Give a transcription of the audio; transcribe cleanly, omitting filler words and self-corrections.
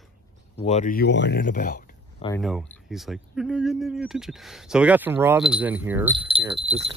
What are you whining about? I know. He's like, you're not getting any attention. So we got some robins in here. Here, just.